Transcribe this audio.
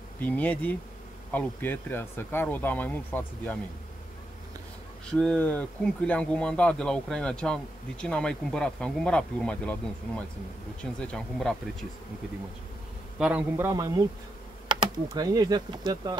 Pe medii, alu Petrea Săcaru, dar mai mult față de a mele. Și cum că le-am comandat de la Ucraina, de ce n-am mai cumpărat? Că am cumpărat pe urma de la dânsul, nu mai țin, vreo 50 am cumpărat precis, încă de măci. Dar am cumpărat mai mult ucrainești decât.